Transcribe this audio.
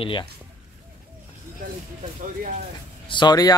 लिया। सॉरी।